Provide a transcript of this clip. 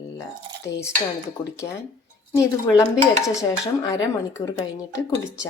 നല്ല ടേസ്റ്റാണിത് കുടിക്കാൻ. ഇനി ഇത് വിളമ്പി വെച്ച ശേഷം അരമണിക്കൂർ കഴിഞ്ഞിട്ട് കുടിച്ചാൽ.